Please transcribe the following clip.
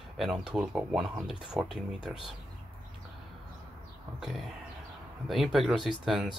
and on tool for 114 meters. Okay, the impact resistance